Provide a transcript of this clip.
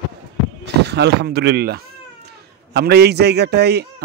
আলহামদুলিল্লাহ, আমরা এই জায়গাটায়।